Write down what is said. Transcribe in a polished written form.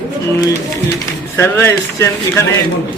স্যাররা এসছেন এখানে।